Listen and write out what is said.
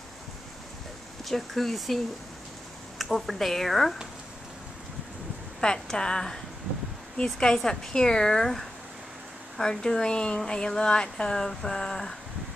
Jacuzzi over there. But these guys up here are doing a lot of